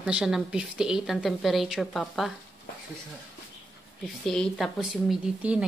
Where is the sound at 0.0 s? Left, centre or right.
Centre.